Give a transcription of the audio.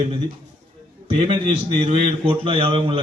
8 payment చేసింది 27 కోట్ల 53.